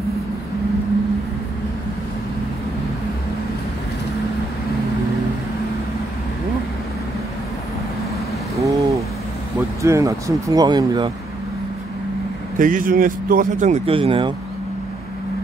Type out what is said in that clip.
오, 멋진 아침 풍광입니다. 대기 중에 습도가 살짝 느껴지네요.